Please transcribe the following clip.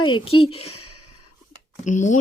Який може.